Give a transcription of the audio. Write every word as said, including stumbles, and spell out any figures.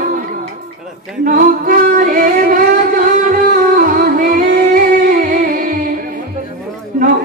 ନ କରେ ଭଜନ ହେ। ନ।